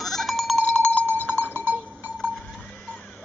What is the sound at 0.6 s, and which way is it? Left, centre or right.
Cowbell, centre.